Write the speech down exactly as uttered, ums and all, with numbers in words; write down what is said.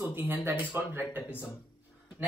होती हैं, that is called red tapism.